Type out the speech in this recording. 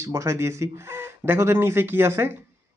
বসাই দিয়েছি। দেখো তো নিচে কি আছে?